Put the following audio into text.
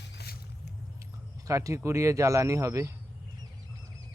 কাঠি কুড়িয়ে জ্বালানি হবে।